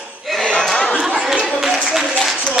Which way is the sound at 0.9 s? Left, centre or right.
Centre.